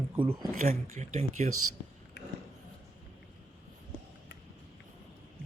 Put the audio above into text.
গুলো ট্যাঙ্কি আছে।